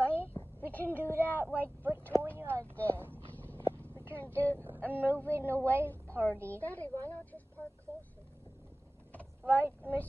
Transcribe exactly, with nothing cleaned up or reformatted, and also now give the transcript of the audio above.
Right? We can do that like Victoria did. We can do a moving away party. Daddy, why not just park closer? Right, Miss.